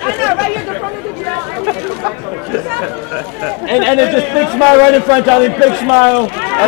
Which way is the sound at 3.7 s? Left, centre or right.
Centre.